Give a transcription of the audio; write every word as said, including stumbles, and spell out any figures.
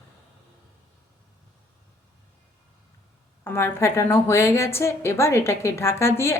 আমার ফেটানো হয়ে গেছে। এবার এটাকে ঢাকা দিয়ে।